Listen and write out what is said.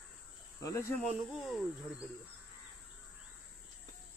ନହେଲେ ସେ ମନକୁ ଝଡ଼ି ପଡ଼ିବ।